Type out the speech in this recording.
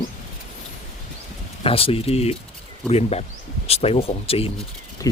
RC ที่เลียนแบบ Stealth ของจีนที่